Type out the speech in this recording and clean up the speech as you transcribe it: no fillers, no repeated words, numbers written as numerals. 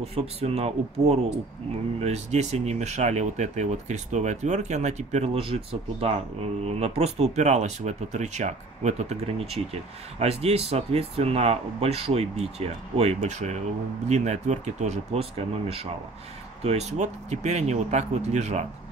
Собственно, упору здесь они мешали вот этой вот крестовой отвертке, она теперь ложится туда, она просто упиралась в этот рычаг, в этот ограничитель. А здесь, соответственно, большой бите, ой, большой, длинной отвертки тоже плоская, но мешала. То есть вот теперь они вот так вот лежат.